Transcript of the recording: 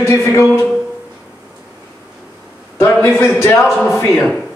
Difficult. Don't live with doubt and fear.